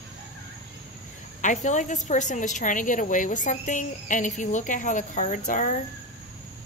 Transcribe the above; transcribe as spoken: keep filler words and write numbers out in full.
I feel like this person was trying to get away with something, and if you look at how the cards are,